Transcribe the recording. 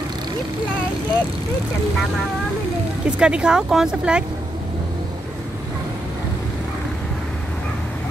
ये फ्लैग है, पे चंदा मामा मिले। किसका दिखाओ, कौन सा फ्लैग?